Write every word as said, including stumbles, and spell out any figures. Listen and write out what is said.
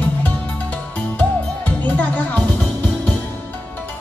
林大哥好。